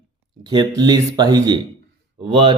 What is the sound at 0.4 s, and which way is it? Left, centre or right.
Speech, centre.